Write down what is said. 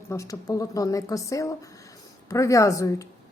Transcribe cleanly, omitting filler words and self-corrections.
Щоб полотно не косило, пров'язують.